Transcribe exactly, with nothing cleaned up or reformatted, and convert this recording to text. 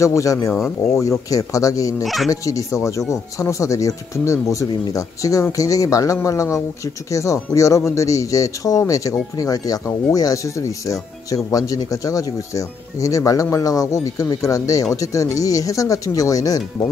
만져보자면 오, 이렇게 바닥에 있는 점액질이 있어가지고 산호사들이 이렇게 붙는 모습입니다. 지금 굉장히 말랑말랑하고 길쭉해서 우리 여러분들이 이제 처음에 제가 오프닝 할 때 약간 오해하실 수도 있어요. 제가 만지니까 작아지고 있어요. 굉장히 말랑말랑하고 미끌미끌한데 어쨌든 이 해삼 같은 경우에는